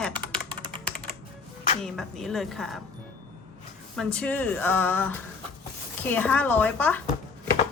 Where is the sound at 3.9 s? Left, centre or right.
Centre.